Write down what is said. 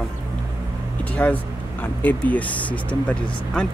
It has an ABS system, that is